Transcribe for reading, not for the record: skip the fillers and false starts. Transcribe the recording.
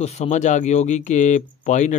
तो समझ आ गई होगी कि पाई।